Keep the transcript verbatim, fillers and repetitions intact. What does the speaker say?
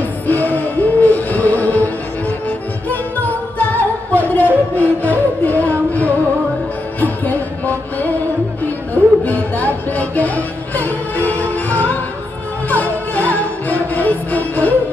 Cielo, que nunca podré olvidarte, amor, aquel momento inolvidable que vivimos, porque amor es como el